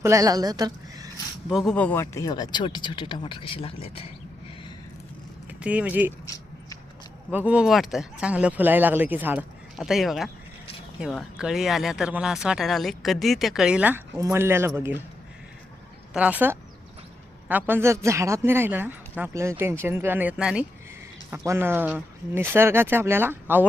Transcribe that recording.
फुलायला लागलं तर बघू बघू वाटतं. हे बघा, छोटे छोटे टमाटर कसे लागलेत, किती म्हणजे बघू बघू वाटतं चांगलं फुलायला लागलं की झाड. आता हे बघा, हे बघा, कळी आल्या तर मला असं वाटायला लागले कधी त्या कळीला उमलल्याला बघेल. तर असं आपण जर झाडात नाही राहिलं ना तर आपल्याला टेन्शन पण येत नाही आणि आपण निसर्गाचे आपल्याला आवड.